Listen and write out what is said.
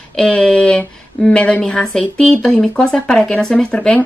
Me doy mis aceititos y mis cosas para que no se me estropeen.